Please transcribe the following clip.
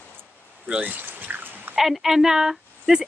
Brilliant. And this